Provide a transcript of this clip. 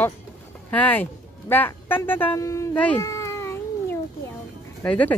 1, 2, 3, tan tan tan. Đây. Nhiều kiểu. Đây rất là.